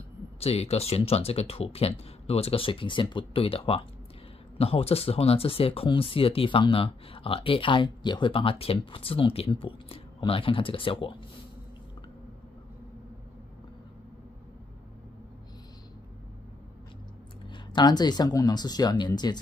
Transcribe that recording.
这一个旋转这个图片，如果这个水平线不对的话，然后这时候呢，这些空隙的地方呢，AI 也会帮它填补，自动填补。我们来看看这个效果。当然，这一项功能是需要连接。